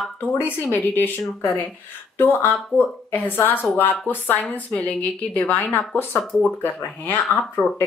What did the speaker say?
थोड़ी सी मेडिटेशन करें तो आपको एहसास होगा, आपको साइंस मिलेंगे कि डिवाइन आपको सपोर्ट कर रहे हैं, आप प्रोटेक्ट।